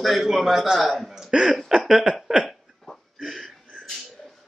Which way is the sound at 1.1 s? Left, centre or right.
Centre.